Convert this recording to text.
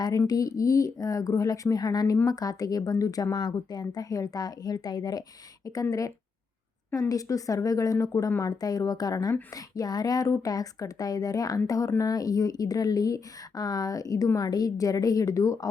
Guarantee ಈ ಗೃಹಲಕ್ಷ್ಮಿ ಹಣ ನಿಮ್ಮ ಖಾತೆಗೆ ಬಂದು ಜಮಾ ಆಗುತ್ತೆ ಅಂತ ಹೇಳ್ತಾ ಇದ್ದಾರೆ. ಏಕೆಂದರೆ ಒಂದಿಷ್ಟು ಸರ್ವೆಗಳನ್ನು ಕೂಡ ಮಾಡ್ತಾ ಇರುವ ಕಾರಣ ಯಾರ್ಯಾರು ಟ್ಯಾಕ್ಸ್ ಕಟ್ತಾ ಇದ್ದಾರೆ ಅಂತಹವ್ರನ್ನ ಇದರಲ್ಲಿ ಇದು ಮಾಡಿ ಜರಡಿ ಹಿಡಿದು.